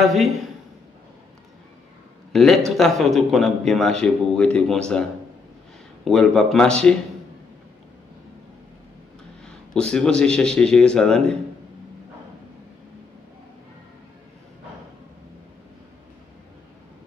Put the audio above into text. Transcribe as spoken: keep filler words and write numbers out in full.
Lavi, lè tout afè w te konn ap byen mache pou ou rete konsa, ou wè l pap mache, ou sipoze chèche jere sa tande.